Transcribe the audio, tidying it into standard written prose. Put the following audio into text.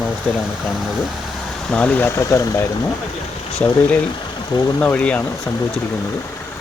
അവസ്ഥയിലാണ് കാണുന്നത്. 4 യാത്രക്കാരുണ്ടായിരുന്നു. ശബരിമലയിൽ പോകുന്ന വഴിയാണ് സംഭവിച്ചിരിക്കുന്നത്.